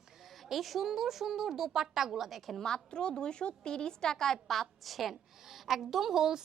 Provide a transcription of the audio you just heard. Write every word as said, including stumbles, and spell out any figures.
এই সুন্দর সুন্দর দোপাট্টাগুলো দেখেন, মাত্র দুইশো তিরিশ টাকায় পাচ্ছেন, একদম হোলসেল।